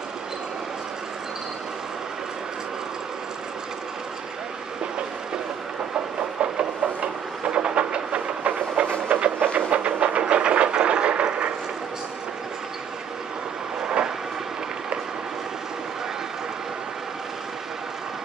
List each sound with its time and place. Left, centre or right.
6.4 s train: right
13.8 s train: right